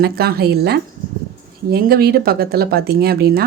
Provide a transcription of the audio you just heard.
எனக்காக இல்லை, எங்கள் வீடு பக்கத்தில் பார்த்தீங்க அப்படின்னா.